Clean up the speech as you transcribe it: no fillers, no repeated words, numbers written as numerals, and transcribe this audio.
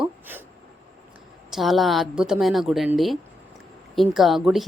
చాలా అద్భుతమైన గుడి అండి. ఇంకా గుడి.